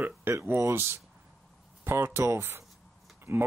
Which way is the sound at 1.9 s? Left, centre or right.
Right.